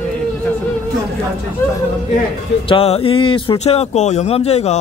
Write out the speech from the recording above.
자, 이 술 취해갖고 영감쟁이가.